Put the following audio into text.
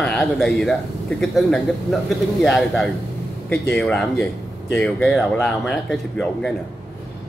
Hả tôi đi gì đó, cái kích ứng đang nó kích ứng da từ từ. Cái chiều làm cái gì? Chiều cái đầu lao mát, cái xịt rụng cái nữa.